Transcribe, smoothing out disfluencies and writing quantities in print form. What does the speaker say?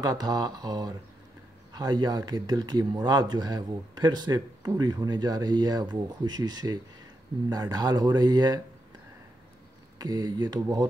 का था और हाया के दिल की मुराद जो है वो फिर से पूरी होने जा रही है। वो खुशी से नाढाल हो रही है कि ये तो बहुत।